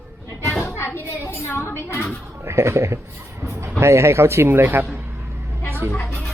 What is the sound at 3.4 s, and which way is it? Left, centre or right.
Music, right.